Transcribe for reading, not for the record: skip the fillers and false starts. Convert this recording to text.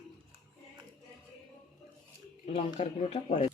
লঙ্কার গুঁড়োটা পরে।